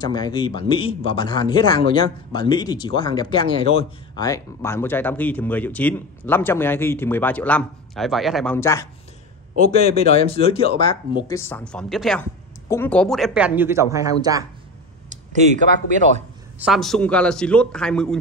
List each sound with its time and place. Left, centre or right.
0.0 s speech: centre
9.7 s a woman's voice: centre
16.5 s a woman's voice: centre